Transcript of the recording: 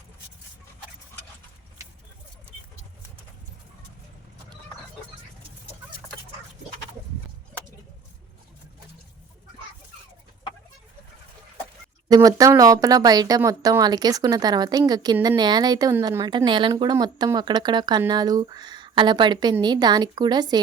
అది మొత్తం లోపల బయట మొత్తం అలికేసుకున్న తర్వాత ఇంకా కింద నేల అయితే ఉందన్నమాట. నేలను కూడా మొత్తం అక్కడక్కడ కన్నాలు అలా పడిపోయింది. దానికి కూడా.